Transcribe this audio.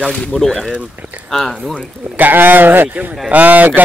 Bộ đội à? À đúng rồi. Cả.